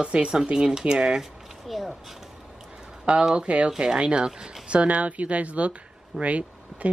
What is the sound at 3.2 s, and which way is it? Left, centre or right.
Speech, right.